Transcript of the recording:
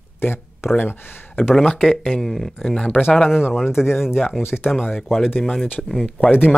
Tienes problemas. El problema es que en las empresas grandes normalmente tienen ya un sistema de quality